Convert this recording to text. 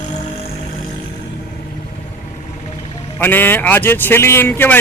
અને આ જે છેલ્લી એમ કહેવાય.